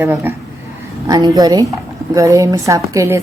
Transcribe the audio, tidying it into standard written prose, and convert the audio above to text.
बघा. आणि गरे गरे मी साफ केले.